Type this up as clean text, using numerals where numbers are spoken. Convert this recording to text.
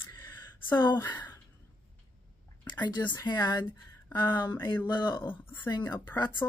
So I just had a little thing of pretzel.